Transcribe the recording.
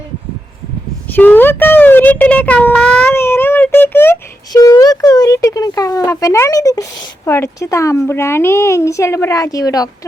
Shoe ഒക്കെ ഊരിട്ടില്ലേ കള്ളാ? നേരെ പോലത്തേക്ക് shoe ഒക്കെ ഊരിട്ടിക്കണ്. കള്ളപ്പനാണിത്. പഠിച്ച് തമ്പുരാനെ. ഇനി ചെല്ലുമ്പോ രാജീവ് ഡോക്ടർ.